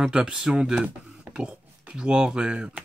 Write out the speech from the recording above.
Options pour pouvoir